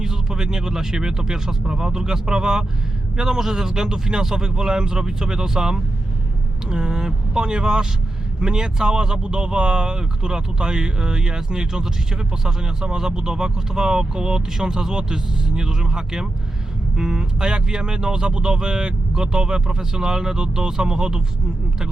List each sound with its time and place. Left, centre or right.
0.0 s speech: centre